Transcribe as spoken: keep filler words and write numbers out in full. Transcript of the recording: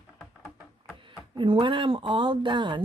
And when I'm all done,